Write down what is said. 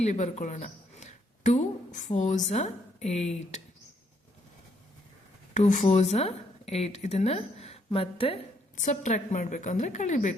ಇಲ್ಲಿ ಬರ್ಕೊಳ್ಳೋಣ. 2 4 8, 2 4 8. ಇದನ್ನು ಮತ್ತೆ ಸಬ್ಟ್ರಾಕ್ಟ್ ಮಾಡಬೇಕು, ಅಂದರೆ ಕಳಿಬೇಕು.